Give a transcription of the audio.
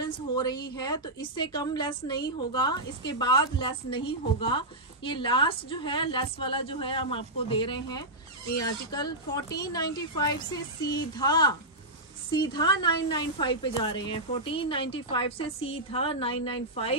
हो रही है तो इससे कम लेस नहीं होगा, इसके बाद लेस नहीं होगा। ये लास्ट जो है लेस वाला जो है हम आपको दे रहे हैं। ये आर्टिकल 1495 से सीधा सीधा 995 पे जा रहे हैं। 1495 से सीधा 995।